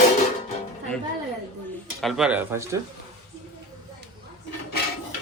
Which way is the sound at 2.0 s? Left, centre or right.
Centre.